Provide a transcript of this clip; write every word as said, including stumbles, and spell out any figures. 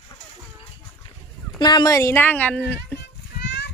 มาเมื่อนี้นั่งอัน